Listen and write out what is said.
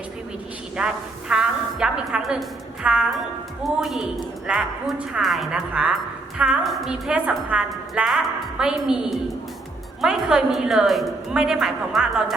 HPV ที่ฉีดได้ทั้งย้ำอีกครั้งหนึ่งทั้งผู้หญิงและผู้ชายนะคะ ทั้งมีเพศสัมพันธ์และไม่มี ไม่เคยมีเลย ไม่ได้หมายความว่าเราจะ